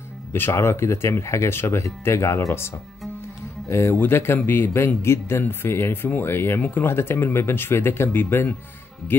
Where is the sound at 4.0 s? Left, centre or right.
Left.